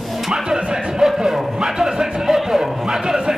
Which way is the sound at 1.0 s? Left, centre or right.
Centre.